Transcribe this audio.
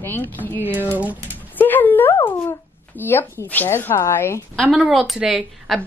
Thank you. Say hello. Yep, he says hi. I'm on a roll today. I